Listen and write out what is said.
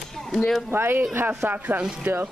Nope, I have socks on still.